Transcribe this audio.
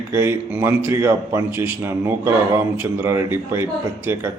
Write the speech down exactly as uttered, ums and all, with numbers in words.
మంత్రిగా పనిచేసిన నూకల రామచంద్రారెడ్డిపై ప్రత్యేక.